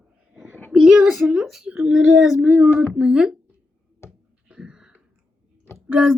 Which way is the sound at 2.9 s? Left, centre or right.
Centre.